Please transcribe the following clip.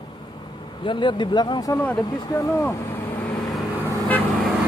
Lihat-lihat di belakang sana ada bis gak no?